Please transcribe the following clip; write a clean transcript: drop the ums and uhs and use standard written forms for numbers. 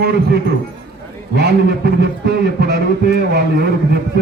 Seat వాళ్ళు ఎప్పుడు చెప్తే, ఎప్పుడు అడిగితే, వాళ్ళు ఎవరికి చెప్తే.